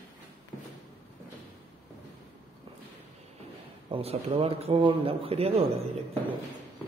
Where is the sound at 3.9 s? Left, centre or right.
Right.